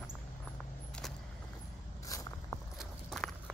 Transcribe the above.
(no speech)